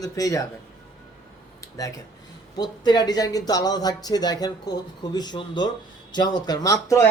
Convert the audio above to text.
পেয়ে যাবেন। দেখেন প্রত্যেকটা ডিজাইন কিন্তু আলাদা থাকছে। দেখেন খুবই সুন্দর চমৎকার, মাত্র।